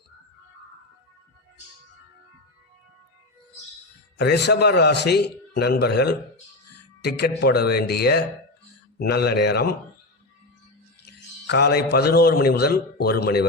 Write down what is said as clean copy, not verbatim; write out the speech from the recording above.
ரிஷப ராசி நண்பர்கள் டிக்கெட் போட வேண்டிய நல்ல நேரம் காலை 11 மணி முதல் 1 மணி.